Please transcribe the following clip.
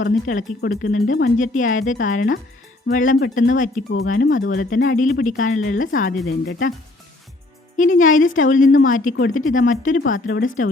തുറന്നിട്ട് ഇളക്കി കൊടുക്കുന്നുണ്ട്. മൺചട്ടി ആയത് കാരണം വെള്ളം പെട്ടെന്ന് വറ്റിപ്പോകാനും അതുപോലെ തന്നെ അടിയിൽ പിടിക്കാനുള്ള സാധ്യതയുണ്ട് കേട്ടോ. ഇനി ഞാൻ ഇത് സ്റ്റൗവിൽ നിന്ന് മാറ്റി കൊടുത്തിട്ട് ഇതാ മറ്റൊരു പാത്രം ഇവിടെ സ്റ്റൗവിൽ